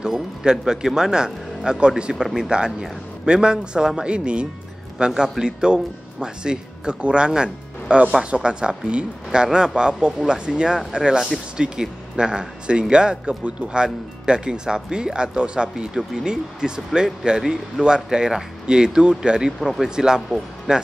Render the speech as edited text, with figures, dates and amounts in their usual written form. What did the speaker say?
Belitung dan bagaimana kondisi permintaannya. Memang selama ini Bangka Belitung masih kekurangan pasokan sapi karena apa? Populasinya relatif sedikit. Nah, sehingga kebutuhan daging sapi atau sapi hidup ini disuplai dari luar daerah, yaitu dari Provinsi Lampung. Nah,